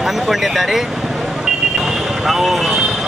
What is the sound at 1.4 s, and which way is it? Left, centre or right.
Vehicle, centre.